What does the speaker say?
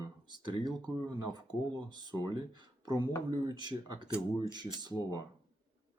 Стрілкою навколо солі, промовлюючи активуючі слова.